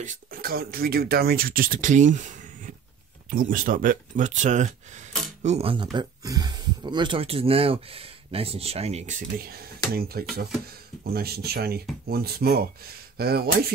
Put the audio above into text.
I can't redo damage with just a clean. Oh, missed that bit, but oh, and that bit. But most of it is now nice and shiny. You can see the nameplates are all nice and shiny once more. Wifey.